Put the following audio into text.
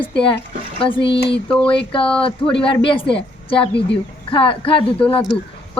ત્યાં પછી તો એક થોડી વાર બેસે, ચા પીધું, ખાધું તો નહોતું.